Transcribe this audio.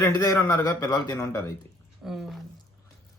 ఇంటి దగ్గర ఉన్నారుగా, పిల్లలు తిని ఉంటారు అయితే.